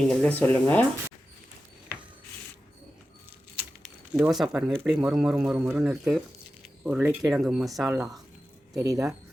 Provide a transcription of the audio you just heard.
அப்படிங்கிறத சொல்லுங்கள். தோசை பாருங்கள் எப்படி மொறு மொறு மொறு மொறுன்னு இருக்குது. உருளைக்கிழங்கு மசாலா தெரியுதா?